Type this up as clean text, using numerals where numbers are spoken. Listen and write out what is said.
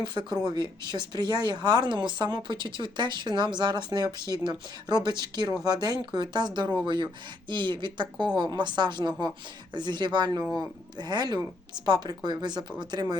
Лімфи крові, що сприяє гарному самопочуттю, те, що нам зараз необхідно, робить шкіру гладенькою та здоровою. І від такого масажного зігрівального гелю з паприкою ви отримаєте.